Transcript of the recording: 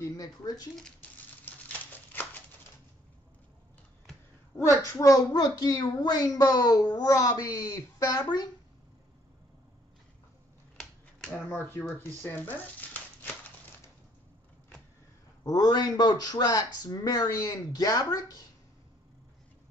Nick Ritchie. Retro rookie Rainbow Robbie Fabbri. And a marquee rookie Sam Bennett. Rainbow Tracks Marian Gaborik.